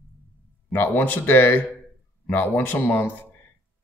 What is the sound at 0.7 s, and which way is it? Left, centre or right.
A man's voice, left.